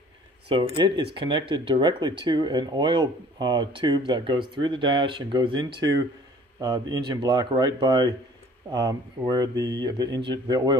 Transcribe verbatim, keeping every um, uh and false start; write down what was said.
So it is connected directly to an oil uh, tube that goes through the dash and goes into uh, the engine block right by um, where the, the engine, the oil.